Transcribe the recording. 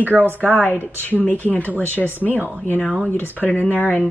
Girl's guide to making a delicious meal, you know? You just put it in there and